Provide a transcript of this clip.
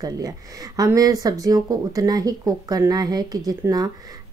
कर लिया। हमें सब्जियों को उतना ही कुक करना है कि जितना।